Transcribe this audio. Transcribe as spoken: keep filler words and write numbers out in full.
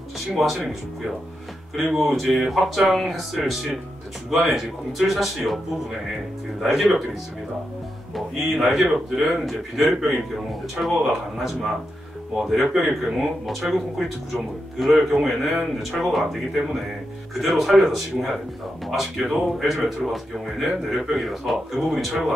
신고하시는 게 좋고요. 그리고 이제 확장했을 시 중간에 이제 공틀 샤시 옆부분에 그 날개벽들이 있습니다. 뭐 이 날개벽들은 이제 비내력벽일 경우 철거가 가능하지만 뭐 내력벽일 경우 뭐 철근 콘크리트 구조물 그럴 경우에는 철거가 안 되기 때문에 그대로 살려서 시공해야 됩니다. 뭐 아쉽게도 엘지 메트로 같은 경우에는 내력벽이라서 그 부분이 철거가